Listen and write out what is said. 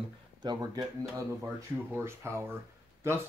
That we're getting out of our 2 horsepower dust.